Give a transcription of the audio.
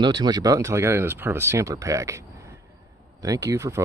Know too much about until I got it as part of a sampler pack. Thank you for